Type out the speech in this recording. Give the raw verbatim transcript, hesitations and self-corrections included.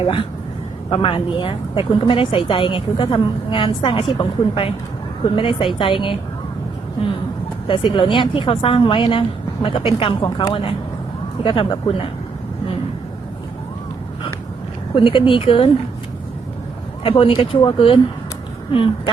วะ ประมาณนี้แต่คุณก็ไม่ได้ใส่ใจไง คุณก็ทำงานสร้างอาชีพของคุณไป คุณไม่ได้ใส่ใจไง อืม แต่สิ่งเหล่านี้ที่เขาสร้างไว้นะ มันก็เป็นกรรมของเขาอะนะ ที่เขาทำกับคุณอะอืม คุณนี่ก็ดีเกิน ไอ้พวกนี้ก็ชั่วเกิน อืม